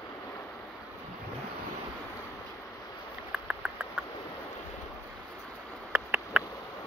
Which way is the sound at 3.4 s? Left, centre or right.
Centre.